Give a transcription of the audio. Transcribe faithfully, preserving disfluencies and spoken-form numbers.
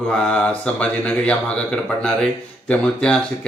संभाजीनगर या भागाकडे पडणार आहे. त्यामुळे त्या शेतकऱ्यांना.